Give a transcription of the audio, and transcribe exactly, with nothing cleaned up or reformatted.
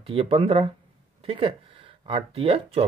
तीय पंद्रह, ठीक है, आठ तीय चौबीस।